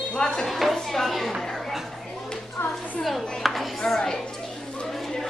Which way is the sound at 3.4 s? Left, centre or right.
Centre.